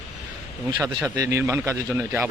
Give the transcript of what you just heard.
এবং সাথে সাথে নির্মাণ কাজের জন্য এটি।